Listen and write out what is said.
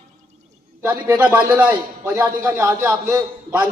त्यांनी फेटा बांधलेला आहे, पण या ठिकाणी आधी आपले.